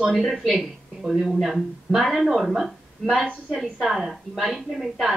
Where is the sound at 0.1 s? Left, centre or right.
Centre.